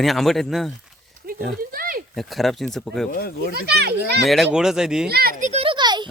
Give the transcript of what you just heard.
आणि आंबट आहेत ना या खराब चिंच पकड. मग एवढ्या गोडच आहे ती. अर्धी करू काय?